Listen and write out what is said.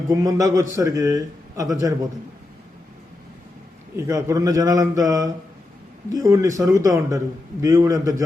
గుమ్మం దాకా వచ్చేసరికి అతను చనిపోతాడు. ఇక అక్కడున్న జనాలంతా దేవుణ్ణి సనుగుతూ ఉంటారు, దేవుడు ఎంత.